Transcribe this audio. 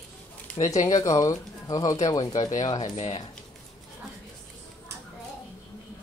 你整一個好好好嘅玩具俾我係咩啊？